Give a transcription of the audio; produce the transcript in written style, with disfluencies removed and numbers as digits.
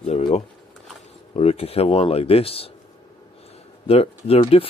There we go. Or you can have one like this. They're different.